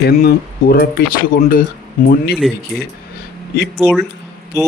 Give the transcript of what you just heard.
എന്ന് ഉറപ്പിച്ചുകൊണ്ട് മുന്നിലേക്ക് ഇപ്പോൾ.